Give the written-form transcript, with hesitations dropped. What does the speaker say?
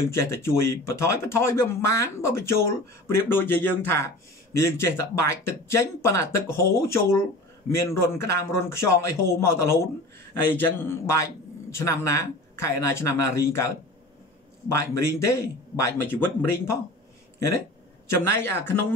ចេះតែជួយបន្ថយ បន្ថយវាមិនបាន បើបញ្ចូលប្រៀបដូចជាយើងថាយើងចេះតែបាចទឹកចេញ ប៉ុន្តែទឹកហូរចូល មានរុនក្តាមរុនខ្យងអីហូរមកតរហូតហើយ។ អញ្ចឹងបាចឆ្នាំណាខែណាឆ្នាំណារីងកើត បាចមិនរីងទេ បាចមួយជីវិតមិនរីងផង ឃើញទេ? ចំណែកអាក្នុង